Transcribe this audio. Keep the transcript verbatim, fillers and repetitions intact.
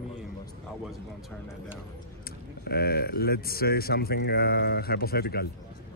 Me, and I wasn't going to turn that down. Uh, let's say something uh, hypothetical.